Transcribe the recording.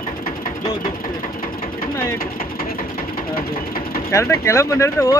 கரெக்டாக கிளம்பு நேரத்தில் ஓ.